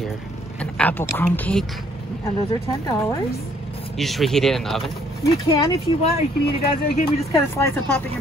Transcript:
Here. An apple crumb cake. And those are $10. You just reheat it in the oven? You can if you want, or you can eat it as you can just kind of slice and pop it in your